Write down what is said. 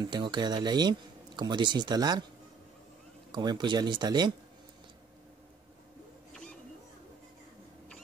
Tengo que darle ahí, como dice instalar. Como ven, pues ya lo instalé.